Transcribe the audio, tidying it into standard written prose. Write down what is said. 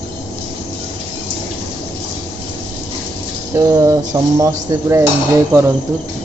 ତ ସମସ୍ତେ ପୁରା ଏନ୍ଜୟ କରନ୍ତୁ।